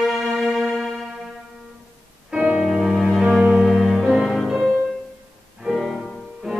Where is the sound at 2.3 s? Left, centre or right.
Right.